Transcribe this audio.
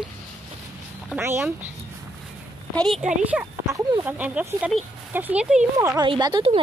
Makan ayam. Tadi sih aku mau makan ayam KFC, tapi KFC-nya tuh di mall. Kalau di Batu tuh nggak.